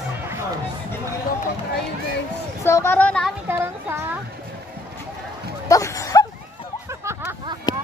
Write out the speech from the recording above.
So karon na ami karon sa.